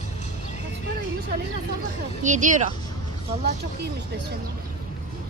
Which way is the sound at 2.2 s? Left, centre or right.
Right.